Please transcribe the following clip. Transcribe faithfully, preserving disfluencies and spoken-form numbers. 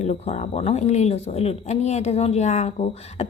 လို့ခေါ်တာပေါ့နော်အင်္ဂလိပ်လိုဆိုအဲ့လိုအန္တရာယ်တစုံတရာကို။